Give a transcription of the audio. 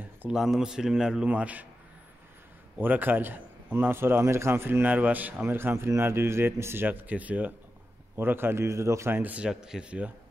Kullandığımız filmler Llumar, Oracal. Ondan sonra Amerikan filmler var. Amerikan filmlerde %70 sıcaklık kesiyor. Oracal'de %97 sıcaklık kesiyor.